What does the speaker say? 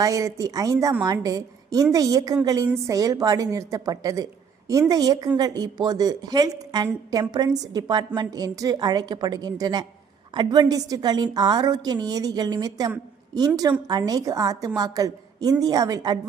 2005ஆம் ஆண்டு இந்த இயக்கங்களின் செயல்பாடு நிறுத்தப்பட்டது. இந்த இயக்கங்கள் இப்போது health and temperance department என்று அழைக்கப்படுகின்றன. அட்வென்டிஸ்டுகளின் ஆரோக்கிய நியதிகள் நிமித்தம் இன்றும் அநேக ஆத்துமாக்கள் இந்தியாவில்.